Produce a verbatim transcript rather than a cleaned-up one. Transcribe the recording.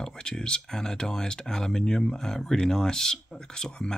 which is anodized aluminium, uh, really nice, sort of matte.